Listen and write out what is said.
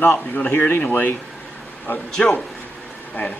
Not, you're going to hear it anyway. A joke. And